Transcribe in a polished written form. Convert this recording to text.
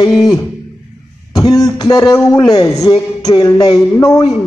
Thil tlereu le ziek ṭiel nei nuoi.